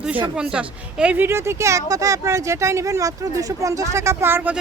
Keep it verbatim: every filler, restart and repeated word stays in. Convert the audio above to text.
দুশো পঞ্চাশ। এই ভিডিও থেকে এক কথায় আপনারা যেটাই নেবেন মাত্র দুশো পঞ্চাশ টাকা পার গজে।